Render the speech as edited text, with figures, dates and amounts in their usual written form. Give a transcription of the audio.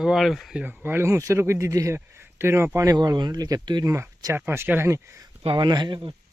વાળ વાળ હું શરૂ કરી દીધી છે તુરમાં પાણી વાળવાનું, એટલે કે તુરમાં 4-5 કેરાની પાવાના છે.